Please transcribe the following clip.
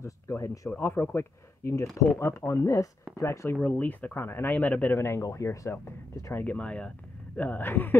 Just go ahead and show it off real quick. You can just pull up on this to actually release the Krana. And I am at a bit of an angle here, so just trying to get my